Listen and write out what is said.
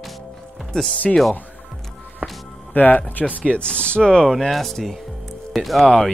The seal that just gets so nasty. Oh